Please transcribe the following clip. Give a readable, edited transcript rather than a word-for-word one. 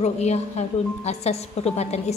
Ruqyah Harun Asas Perubatan.